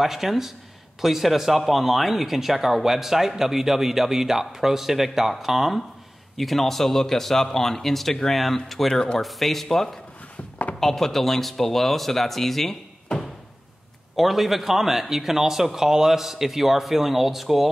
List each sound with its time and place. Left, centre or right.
0.0 s speech: centre
10.3 s a sound: left
10.8 s speech: centre
14.1 s speech: centre